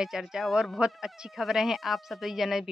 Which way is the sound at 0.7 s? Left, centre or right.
Centre.